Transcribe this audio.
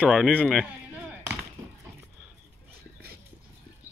Isn't there?